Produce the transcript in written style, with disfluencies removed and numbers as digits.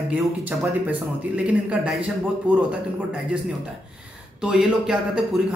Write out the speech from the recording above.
गेहूं की चपाती पसंद होती है, लेकिन इनका डाइजेशन बहुत पुअर होता है, तो इनको डाइजेस्ट नहीं होता है। तो ये लोग क्या करते हैं, पूरी।